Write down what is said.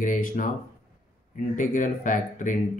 Integration of integral factor into.